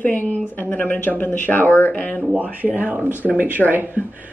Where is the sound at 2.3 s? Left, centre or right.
Right.